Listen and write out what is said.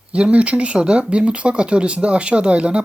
23. soruda bir mutfak atölyesinde aşçı adaylarına